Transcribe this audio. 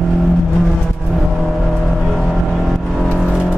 (no speech)